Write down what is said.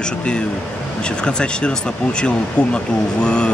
Что ты, значит, в конце 14-го получил комнату в